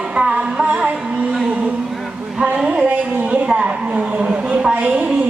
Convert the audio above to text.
ตามมาอีก คันไล่หนีจากนี้สิไป